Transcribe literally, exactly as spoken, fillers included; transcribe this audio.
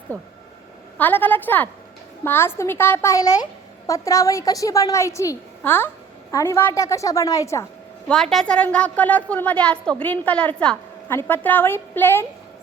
असतो. आलं का लक्षात? मग आज तुम्ही काय पाहिलंय? पत्रावळी कशी बनवायची हा आणि वाट्या कशा बनवायच्या. वाट्याचा रंग हा कलरफुलमध्ये असतो, ग्रीन कलरचा, आणि पत्रावळी प्लेन.